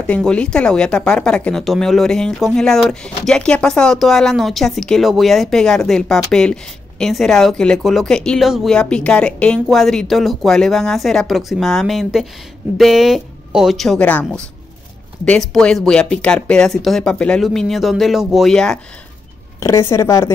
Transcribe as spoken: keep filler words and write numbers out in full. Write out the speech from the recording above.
Tengo lista, la voy a tapar para que no tome olores en el congelador. Ya aquí ha pasado toda la noche, así que lo voy a despegar del papel encerado que le coloqué y los voy a picar en cuadritos, los cuales van a ser aproximadamente de ocho gramos. Después voy a picar pedacitos de papel aluminio donde los voy a reservar.